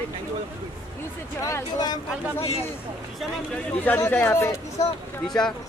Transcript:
You sit here, I'll go. I'll come to you. Disha, Disha यहाँ पे, दिशा।